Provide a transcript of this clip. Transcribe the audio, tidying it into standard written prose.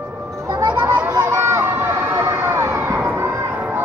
Давай, давай, Геля!